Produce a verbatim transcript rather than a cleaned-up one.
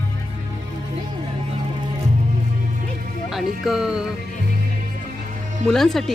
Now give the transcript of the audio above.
आणि मुलांसाठी.